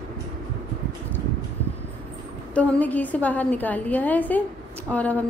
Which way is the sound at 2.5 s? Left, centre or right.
Centre.